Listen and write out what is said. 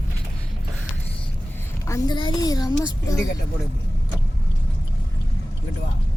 அந்த லாரி ரொம்ப ஸ்பீடாக. இண்டிகேட்டர் போடு, இப்படி இங்கிட்டு வா.